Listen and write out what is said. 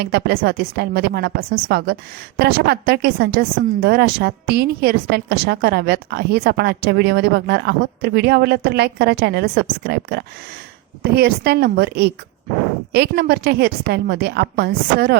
एकदा आपल्या स्वाती स्टाईलमध्ये मनापासून स्वागत. तर अशा पातळ केसांच्या सुंदर अशा तीन हेअरस्टाईल कशा कराव्यात हेच आपण आजच्या व्हिडिओमध्ये बघणार आहोत. तर व्हिडिओ आवडला तर लाईक करा, चॅनलला सबस्क्राईब करा. तर हेअरस्टाईल नंबर 1, 1 नंबरच्या हेअरस्टाईलमध्ये आपण सरळ